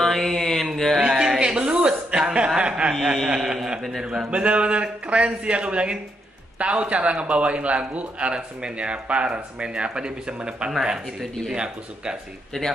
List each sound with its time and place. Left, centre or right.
0.0 s mantra: centre
0.9 s chuckle: centre
2.9 s a man's voice: centre
12.5 s speech: centre